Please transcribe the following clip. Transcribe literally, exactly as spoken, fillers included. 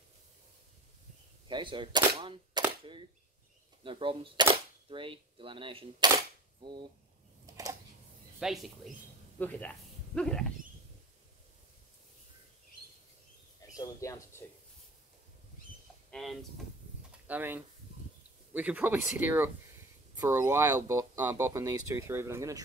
Okay, so one, two, no problems. Three, delamination. Four. Basically, look at that. Look at that. And so we're down to two. And, I mean, we could probably sit here for a while bop, uh, bopping these two through, but I'm gonna try.